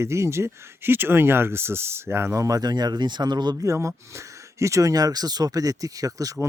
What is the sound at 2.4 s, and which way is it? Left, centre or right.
Speech, right.